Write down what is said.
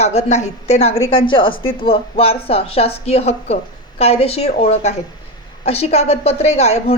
कागद नाहीत, ते नागरिकांचे अस्तित्व, वारसा, शासकीय हक्क, कायदेशीर ओळख आहेत. अशी कागदपत्रे गायब.